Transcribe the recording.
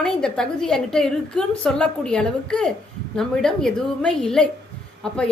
இந்த தகுதி என்கிட்ட இருக்குன்னு சொல்லக்கூடிய அளவுக்கு நம்மிடம் எதுவுமே இல்லை. அப்ப.